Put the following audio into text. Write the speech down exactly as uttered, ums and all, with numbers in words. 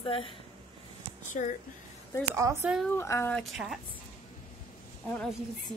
The shirt. There's also uh, cats. I don't know if you can see.